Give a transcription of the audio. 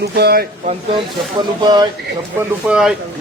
रुपये, 55, 56 रुपये, 56 रुपये.